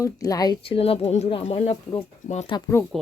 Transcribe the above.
Light ছিল না বন্ধুরা, আমার না পুরো মাথা পুরো।